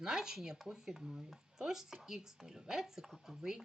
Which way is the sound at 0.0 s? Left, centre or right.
Centre.